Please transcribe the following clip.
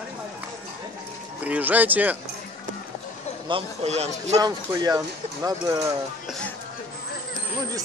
Приезжайте нам в Хойан. Нам в Хойан. Надо... Ну,